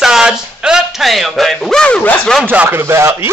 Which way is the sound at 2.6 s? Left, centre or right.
Right.